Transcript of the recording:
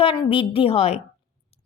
বৃদ্ধি হয়।